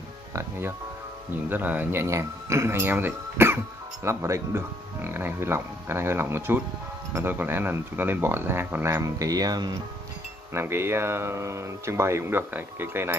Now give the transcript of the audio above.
Đấy, thấy chưa? Nhìn rất là nhẹ nhàng. Anh em có thể lắp vào đây cũng được. Cái này hơi lỏng, cái này hơi lỏng một chút. Mà thôi có lẽ là chúng ta nên bỏ ra, còn làm cái trưng bày cũng được. Đấy, cái cây này.